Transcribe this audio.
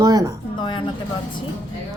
9 আনা। 9 আনাতে পাচ্ছি।